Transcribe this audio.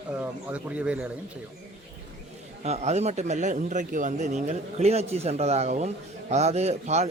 அதுக்குரிய வேலைகளையும் செய்வோம். அது மட்டுமல்ல, இன்றைக்கு வந்து நீங்கள் கிளிநொச்சி சென்றதாகவும், அதாவது